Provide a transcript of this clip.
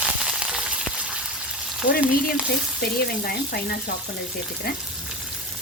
ஒரு medium size பெரிய வெங்காயம் ஃபைனாக சாப் பண்ணது சேர்த்துக்கிறேன்.